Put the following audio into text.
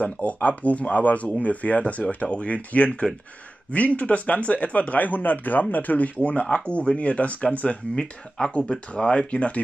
Dann auch abrufen, aber so ungefähr, dass ihr euch da orientieren könnt. Wiegen tut das Ganze etwa 300 Gramm, natürlich ohne Akku. Wenn ihr das Ganze mit Akku betreibt, je nachdem,